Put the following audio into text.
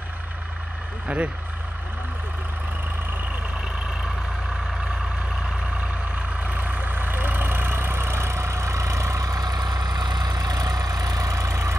Are.